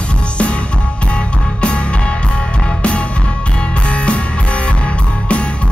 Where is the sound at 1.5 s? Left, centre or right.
Left.